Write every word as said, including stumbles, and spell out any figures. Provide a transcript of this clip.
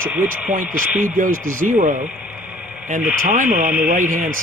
At which point the speed goes to zero, and the timer on the right-hand